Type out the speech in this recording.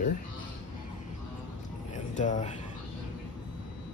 And